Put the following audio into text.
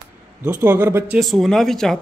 दोस्तों अगर बच्चे सोना भी चाहते